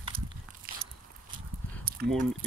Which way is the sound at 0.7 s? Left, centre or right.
Right.